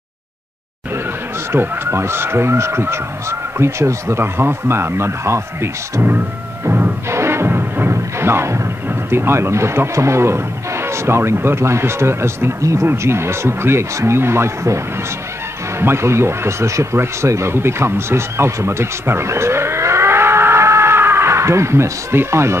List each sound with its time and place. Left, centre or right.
1.5 s speech: right
15.8 s speech: right